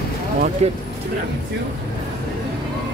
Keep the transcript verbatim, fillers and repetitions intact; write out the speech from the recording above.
Market.